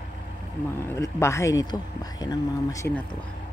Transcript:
Mga bahay nito, bahay ng mga machine na to.